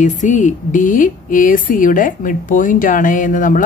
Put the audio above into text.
AC D AC യുടെ mid point ആണ് എന്ന് നമ്മൾ.